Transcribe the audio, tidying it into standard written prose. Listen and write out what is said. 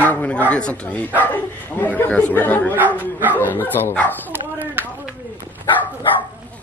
Now we're gonna go get something to eat because we're hungry. And it's all of us.